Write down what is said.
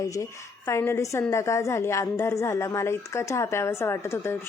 पाहिजे. फायनली संध्याकाळ झाली, अंधार झाला. मला इतका चहा प्यावासा वाटत होता.